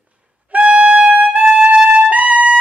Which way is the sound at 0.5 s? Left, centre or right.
Right.